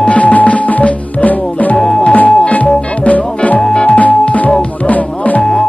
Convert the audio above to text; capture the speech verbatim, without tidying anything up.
どうもどうもどうもどうもどうもどうも。